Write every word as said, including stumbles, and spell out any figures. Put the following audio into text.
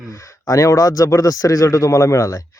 आणि एवढा जबरदस्त रिझल्ट तुम्हाला मिळाला आहे.